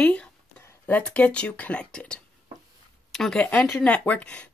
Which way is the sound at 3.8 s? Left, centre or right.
Centre.